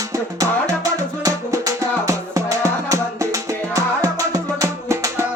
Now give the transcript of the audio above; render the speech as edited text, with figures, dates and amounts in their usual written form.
ఆడపడుచులకు ఉచిత బస్సు ప్రయాణం అందించే, ఆడపడుచులకు ఉచిత.